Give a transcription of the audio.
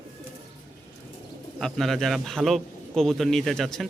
আপনারা যারা ভালো কবুতর নিতে চাচ্ছেন।